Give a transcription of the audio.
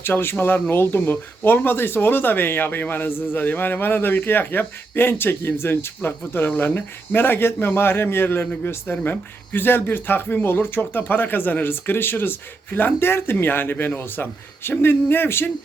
Çalışmaların oldu mu? Olmadıysa onu da ben yapayım anasını satayım. Hani bana da bir kıyak yap. Ben çekeyim senin çıplak fotoğraflarını. Merak etme, mahrem yerlerini göstermem. Güzel bir takvim olur. Çok da para kazanırız, kırışırız filan derdim yani ben olsam. Şimdi Nevşin.